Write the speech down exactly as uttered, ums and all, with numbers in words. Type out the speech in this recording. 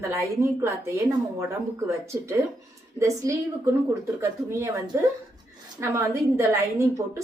இந்த லைனிங் கிளாத்தையே நம்ம உடம்புக்கு வச்சுட்டு இந்த ஸ்லீவுக்குன்னு கொடுத்துருக்க துணியை வந்து நம்ம வந்து இந்த லைனிங் போட்டு.